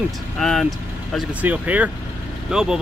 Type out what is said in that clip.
And as you can see up here, no bubbles.